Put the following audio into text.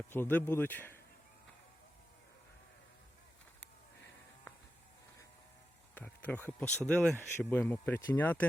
Плоди будуть. Так, трохи посадили, ще будемо притіняти.